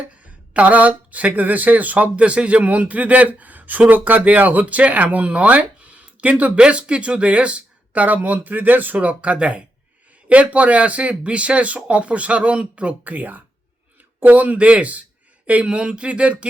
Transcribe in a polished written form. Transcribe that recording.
তারা সে দেশে, সব দেশেই যে মন্ত্রীদের সুরক্ষা দেয়া হচ্ছে এমন নয়, কিন্তু বেশ কিছু দেশ তারা মন্ত্রীদের সুরক্ষা দেয়। এরপরে আসে বিশেষ অপসারণ প্রক্রিয়া। কোন দেশ এই মন্ত্রীদের কি